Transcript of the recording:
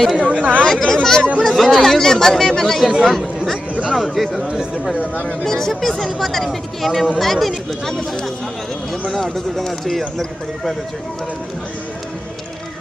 మీరు చెప్పేసి వెళ్ళిపోతారు ఇంటికి. మేము పార్టీని ఏమన్నా అడ్డుదిడ్డంగా చెయ్యి, అందరికి 10 రూపాయలు వచ్చేది.